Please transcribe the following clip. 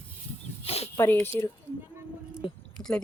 Super చేసిర్రు ఇట్లా.